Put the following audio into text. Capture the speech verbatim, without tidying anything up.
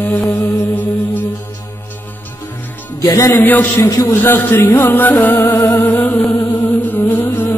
Gelenim yok çünkü uzaktır yollar.